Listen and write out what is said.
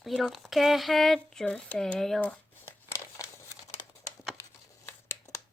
이렇게 해주세요.